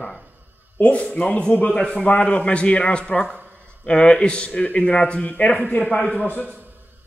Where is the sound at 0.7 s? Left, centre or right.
Left.